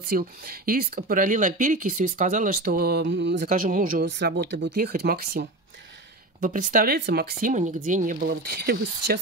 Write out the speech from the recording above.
Сил. И пролила перекисью и сказала, что закажу мужу, с работы будет ехать Максим. Вы представляете, Максима нигде не было. Вот я его сейчас